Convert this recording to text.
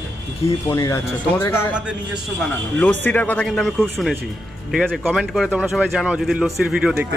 ঘি পনির, আচ্ছা। তোমাদের এখানে আমাদের নিজস্ব বানানো। লস্যিটার কথা কিন্তু আমি খুব শুনেছি, ঠিক আছে? কমেন্ট করে তোমরা সবাই জানাও যদি লস্যির ভিডিও দেখতে।